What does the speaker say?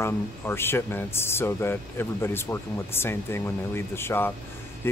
From our shipments so that everybody's working with the same thing when they leave the shop.